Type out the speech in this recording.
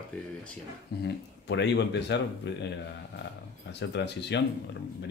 De Hacienda. Por ahí va a empezar a hacer transición.